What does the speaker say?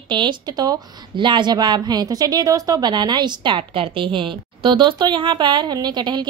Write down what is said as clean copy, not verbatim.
Test तो लाजवाब हैं। तो चलिए दोस्तों बनाना स्टार्ट करते हैं। तो दोस्तों यहाँ पर हमने कटहल की